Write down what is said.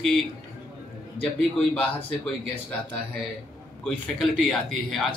कि जब भी कोई बाहर से कोई गेस्ट आता है, कोई फैकल्टी आती है, आज।